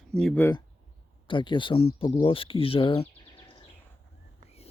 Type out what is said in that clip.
Niby takie są pogłoski, że